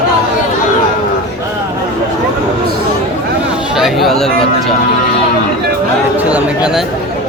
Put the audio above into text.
শাহিওয়ালের বাচ্চা দেখছিলাম এখানে।